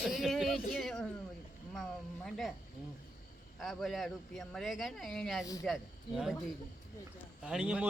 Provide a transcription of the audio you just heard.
માંડા આ બોલા રૂપિયા મરે ગયા ને એને આ લીધા હતા બધી. પાણી.